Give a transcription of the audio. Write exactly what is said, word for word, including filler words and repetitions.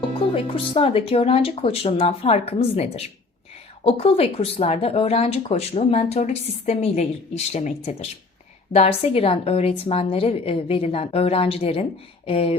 Okul ve kurslardaki öğrenci koçluğundan farkımız nedir? Okul ve kurslarda öğrenci koçluğu mentörlük sistemiyle işlemektedir. Derse giren öğretmenlere verilen öğrencilerin